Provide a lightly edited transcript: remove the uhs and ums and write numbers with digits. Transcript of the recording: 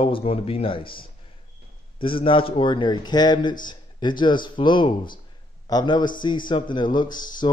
It's going to be nice. This is not your ordinary cabinets. It just flows. I've never seen something that looks so